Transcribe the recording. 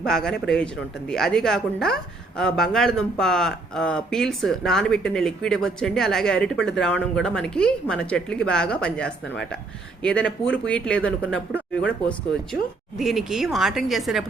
బాగానే ప్రయోజనం ఉంటుంది. అది కాకుండా బంగాళదుంప పీల్స్ నానబెట్టిన లిక్విడ్ ఇవ్వచ్చండి. అలాగే అరటిపళ్ళు ద్రావణం కూడా మనకి మన చెట్లకి బాగా పనిచేస్తుంది అనమాట. ఏదైనా పూలు పూయట్లేదు అనుకున్నప్పుడు అవి కూడా పోసుకోవచ్చు. దీనికి వాటరింగ్ చేసేటప్పుడు.